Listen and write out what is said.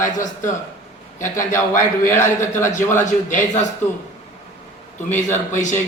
असतं. एखाद्या वाईट वेळ आली तर त्याला जीवाला जीव द्यायचा असतो. तुम्ही जर पैसे